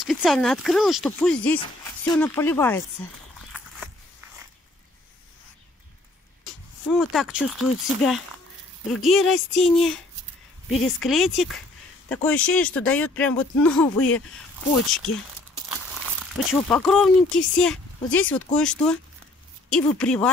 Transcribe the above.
Специально открыла, что пусть здесь все наполивается. Ну, вот так чувствуют себя другие растения. Бересклетик. Такое ощущение, что дает прям вот новые почки. Почему покровники все. Вот здесь вот кое-что и выпривает.